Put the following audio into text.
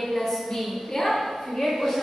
Plus b. Clear? Figure.